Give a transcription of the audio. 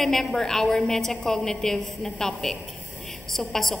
Remember our metacognitive na topic. So, pasok.